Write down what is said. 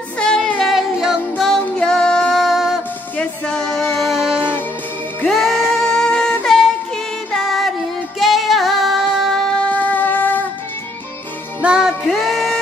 설레 영동역에서 그대 기다릴게요. 나.